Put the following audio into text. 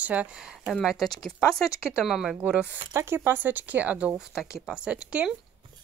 Majteczki w paseczki, to mamy górę w takie paseczki, a dół w takie paseczki.